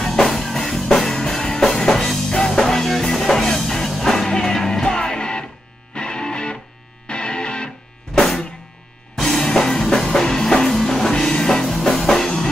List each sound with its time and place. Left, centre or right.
0.0 s music: centre; by 7.7 s left
8.1 s drum kit: centre
9.1 s music: centre